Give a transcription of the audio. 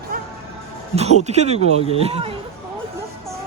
너 어떻게 들고 가게?